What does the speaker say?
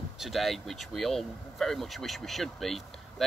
today, which we all very much wish we should be,